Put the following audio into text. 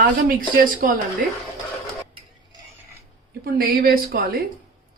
బాగా మిక్స్ చేసుకోవాలండి. ఇప్పుడు నెయ్యి వేసుకోవాలి.